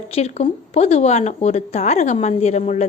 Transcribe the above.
அவற்றிற்கும் பொதுவான ஒரு தாரக மந்திரம் உள்ளது.